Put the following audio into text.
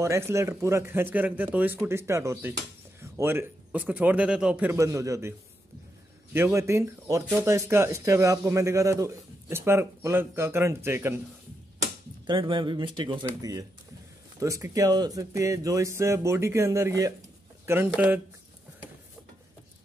और एक्सीलेटर पूरा खींच के रखते तो स्कूटी स्टार्ट होती, और उसको छोड़ देते तो फिर बंद हो जाती। ये हो गए तीन। और चौथा इसका स्टेप है, आपको मैं दिखाता तो स्पार्क प्लग का करंट चेक करना, करंट में भी मिस्टेक हो सकती है। तो इसकी क्या हो सकती है, जो इस बॉडी के अंदर ये करंट।